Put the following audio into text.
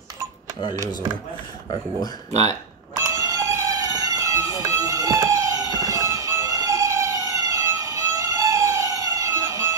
All right, yours is over. All right, cool. All right.